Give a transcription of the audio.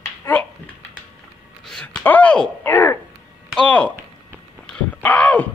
Oh! Oh! Oh!